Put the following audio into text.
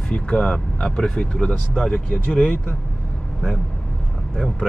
Fica a prefeitura da cidade aqui à direita, né? Até um prédio.